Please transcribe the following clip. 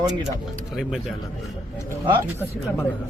परवानगी दाखवा. फ्रेममध्ये आला. हा?